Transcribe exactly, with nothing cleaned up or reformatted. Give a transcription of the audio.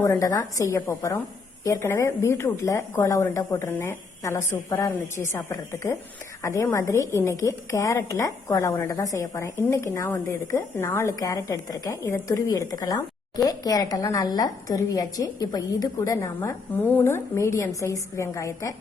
உருண்டை தான் செய்ய போகிறோம். ஏற்கனவே பீட்ரூட்டில் கோலா உருண்டை போட்டிருந்தேன், நல்லா சூப்பராக இருந்துச்சு சாப்பிட்றதுக்கு. அதே மாதிரி இன்னைக்கு கேரட்டில் கோலா உருண்டை தான் செய்ய போகிறேன். இன்னைக்கு நான் வந்து இதுக்கு நாலு கேரட் எடுத்திருக்கேன். இதை துருவி எடுத்துக்கலாம். ஓகே, கேரட்டெல்லாம் நல்லா துருவியாச்சு. இப்போ இது கூட நாம மூணு மீடியம் சைஸ் வெங்காயத்தை